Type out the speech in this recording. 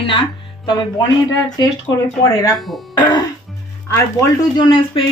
না, তবে বনি এটা টেস্ট করবে পরে, রাখো। আর বল্টুর জন্য।